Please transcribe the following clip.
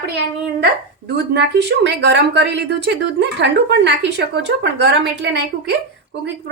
આપણે આની અંદર દૂધ નાખીશું. મેં ગરમ કરી લીધું છે દૂધને, ઠંડુ પણ નાખી શકો છો, પણ ગરમ એટલે નાખ્યું કે કુકિંગ.